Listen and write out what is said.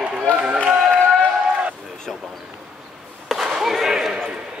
对，校方。